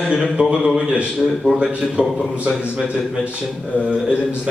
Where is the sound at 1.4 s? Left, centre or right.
Right.